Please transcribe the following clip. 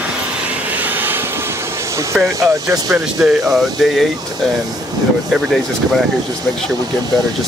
We just finished day 8, and you know, every day just coming out here, just making sure we're getting better, just